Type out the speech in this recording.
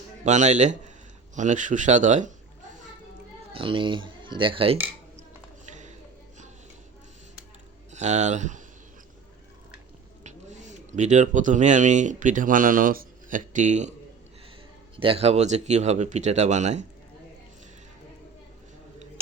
বানাইলে অনেক সুস্বাদ হয়। আমি দেখাই। আর ভিডিওর প্রথমে আমি পিঠা বানানো একটি দেখাবো যে কিভাবে পিঠাটা বানায়।